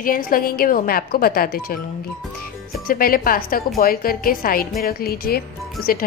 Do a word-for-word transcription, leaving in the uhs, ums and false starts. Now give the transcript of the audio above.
Ingredients लगेंगे वो मैं आपको बताते चलूँगी। सबसे पहले पास्ता को बॉईल करके साइड में रख लीजिए, उसे।